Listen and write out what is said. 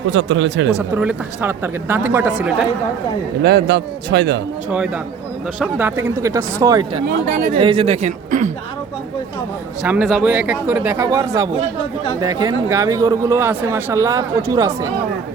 75 হলে ছেড়ে। 75 হলে ছাড়ার টার্গেট। দাঁতে কয়টা ছিল এটা? এটা দাঁত 6 দাঁত। 6 দাঁত। দর্শক, দাঁতে কিন্তু এটা 6টা। এই যে দেখেন, সামনে যাবো, এক এক করে দেখাবো আর যাবো। দেখেন গাভী গরুগুলো আছে মাশাল্লাহ, প্রচুর আছে।